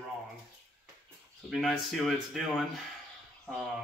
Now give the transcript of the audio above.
Wrong. So it'd be nice to see what it's doing.